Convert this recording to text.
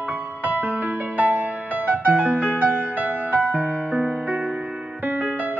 (no speech)